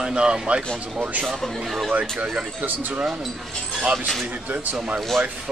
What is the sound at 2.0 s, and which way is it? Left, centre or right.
Speech, right.